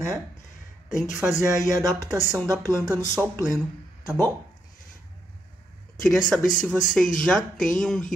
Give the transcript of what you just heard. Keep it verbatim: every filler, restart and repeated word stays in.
Né? Tem que fazer aí a adaptação da planta no sol pleno, tá bom? Queria saber se vocês já têm um